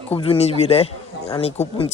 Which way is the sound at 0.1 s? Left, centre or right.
Centre.